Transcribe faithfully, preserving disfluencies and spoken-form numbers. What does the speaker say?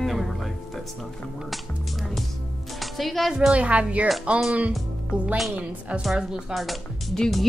And then we were like, that's not gonna work for us. So you guys really have your own lanes as far as Blue Scholar goes. Do you?